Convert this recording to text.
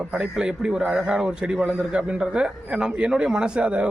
படைப்பில் எப்படி ஒரு அழகான ஒரு செடி வளர்ந்துருக்கு அப்படின்றத என்னுடைய மனசு அதை.